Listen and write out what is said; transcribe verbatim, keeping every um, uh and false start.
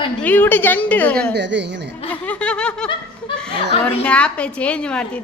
ഇവിടെ ಜಂಡು. ಜಂಡು ಅದೇ ഇങ്ങനെ. ಅವ್ರ ಮ್ಯಾಪೇ ಚೇಂಜ್ ಮಾಡ್ತಿದ್ದಾರೆ.